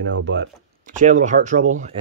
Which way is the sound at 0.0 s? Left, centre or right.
Right.